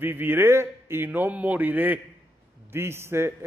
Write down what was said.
Viviré y no moriré, dice.